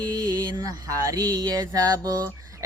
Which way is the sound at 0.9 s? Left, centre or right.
Right.